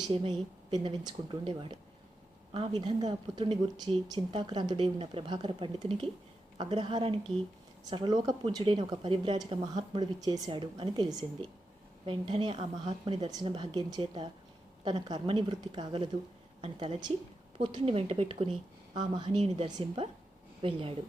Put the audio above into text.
విషయమై విన్నవించుకుంటుండేవాడు. ఆ విధంగా పుత్రుని గుర్చి చింతాక్రాంతుడై ఉన్న ప్రభాకర పండితునికి అగ్రహారానికి సర్వలోక పూజ్యుడైన ఒక పరివ్రాజక మహాత్ముడు విచ్చేశాడు అని తెలిసింది. వెంటనే ఆ మహాత్ముని దర్శన భాగ్యం చేత తన కర్మ నివృత్తి కాగలదు అని తలచి పుత్రుని వెంటబెట్టుకుని ఆ మహనీయుని దర్శింప వెళ్ళాడు.